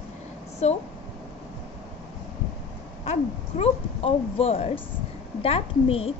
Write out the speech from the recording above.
So, a group of words that make